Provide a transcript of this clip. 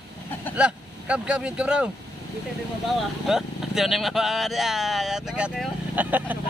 Lah, kab kab yun ka bro. Kita di mabawa. Di na mabawa dia. Tagat.